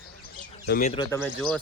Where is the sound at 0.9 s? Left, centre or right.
Centre.